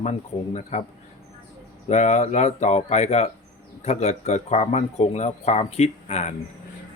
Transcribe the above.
มั่นคงนะครับ แล้วต่อไปก็ ถ้าเกิดความมั่นคงแล้วความคิดอ่าน